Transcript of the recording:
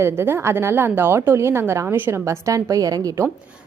இருந்தது. அதனால் அந்த ஆட்டோலேயே நாங்கள் ராமேஸ்வரம் பஸ் ஸ்டாண்ட் போய் இறங்கிட்டோம்.